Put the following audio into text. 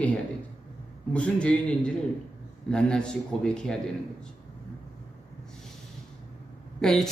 해야 되죠. 무슨 죄인인지를 낱낱이 고백해야 되는 거죠. 그러니까 이